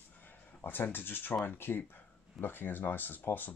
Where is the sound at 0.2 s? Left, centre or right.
Left.